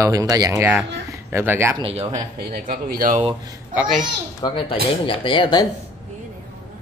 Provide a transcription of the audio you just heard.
Thì chúng ta dặn ra để chúng ta gáp này vô ha. Thì này có cái video, có cái tờ giấy hướng dẫn, tờ giấy là tính.